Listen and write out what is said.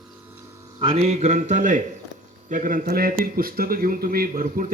आणि ग्रंथालय, त्या ग्रंथालयातील पुस्तकं घेऊन तुम्ही भरपूर.